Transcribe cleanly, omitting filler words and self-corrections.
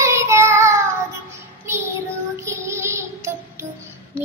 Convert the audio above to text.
രാഗം നെറുകിൽ തൊട്ടു.